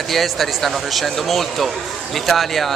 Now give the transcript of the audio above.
Esteri stanno crescendo molto, l'Italia.